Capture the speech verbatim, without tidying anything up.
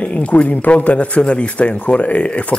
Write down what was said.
In cui l'impronta nazionalista è ancora è, è fortissima.